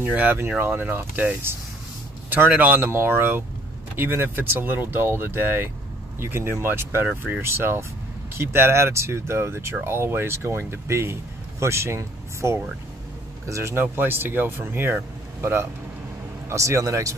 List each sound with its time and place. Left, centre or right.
0.0 s speech: right
7.1 s speech: centre
7.4 s speech: right